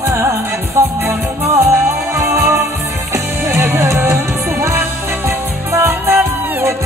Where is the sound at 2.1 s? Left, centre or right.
Right.